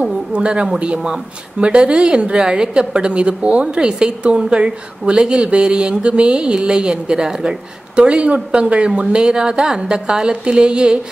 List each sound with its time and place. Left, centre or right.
0.0 s a woman's voice: right
5.1 s a woman's voice: centre